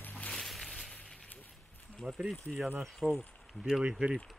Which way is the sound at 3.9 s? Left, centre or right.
Centre.